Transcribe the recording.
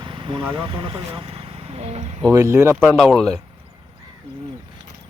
3-4 മാസം കൊണ്ടൊക്കെ. ഓ, വലിയവനപ്പം ഉണ്ടാവുള്ളേ.